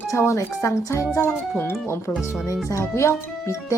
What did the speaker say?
차원 액상차 행사 상품 1+1 행사하고요. 밑에.